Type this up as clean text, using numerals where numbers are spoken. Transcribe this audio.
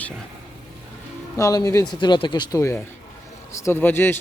No ale mniej więcej tyle to kosztuje. 120.